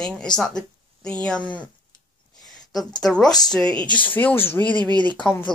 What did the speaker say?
Is that the roster, it just feels really, really convoluted.